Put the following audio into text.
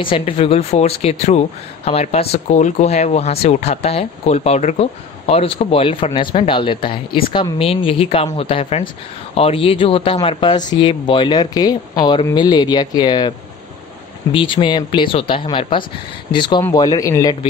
Centrifugal force के through हमारे पास कोल को है वहाँ से उठाता है, कोल पाउडर को, और उसको बॉयलर फर्नेस में डाल देता है। इसका मेन यही काम होता है फ्रेंड्स। और ये जो होता है हमारे पास, ये बॉयलर के और मिल एरिया के बीच में प्लेस होता है हमारे पास, जिसको हम बॉयलर इनलेट भी।